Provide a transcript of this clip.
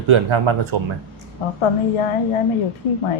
เพื่อนข้างบ้านก็ชมไหม อ๋อตอนนี้ย้ายมาอยู่ที่ใหม่